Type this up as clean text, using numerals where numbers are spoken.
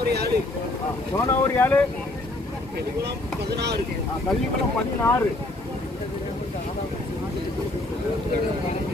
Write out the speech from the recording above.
சோனாவூர் 7, Kallikulam 16.